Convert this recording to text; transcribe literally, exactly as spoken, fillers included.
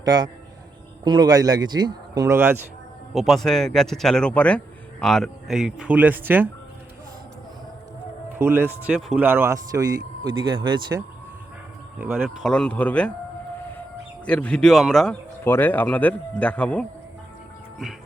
একটা কুমড়ো গাছ লাগিয়েছি, কুমড়ো গাছ ওপাশে গেছে চালের ওপারে, আর এই ফুল এসছে, ফুল এসছে, ফুল আরও আসছে, ওই ওইদিকে হয়েছে, এবারে ফলন ধরবে। এর ভিডিও আমরা পরে আপনাদের দেখাবো।